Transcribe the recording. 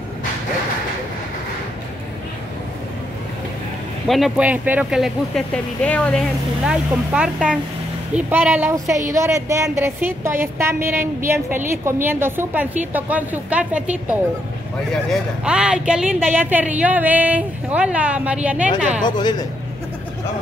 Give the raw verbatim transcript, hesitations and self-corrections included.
Bueno, pues espero que les guste este video. Dejen su like, compartan. Y para los seguidores de Andresito, ahí está, miren, bien feliz comiendo su pancito con su cafecito. María Nena. Ay, qué linda, ya se rió, ve. Hola, María Nena. Poco, dile.